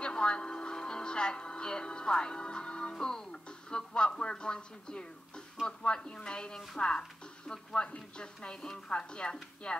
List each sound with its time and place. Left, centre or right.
0.0 s speech: left
5.6 s speech: centre
5.9 s speech: left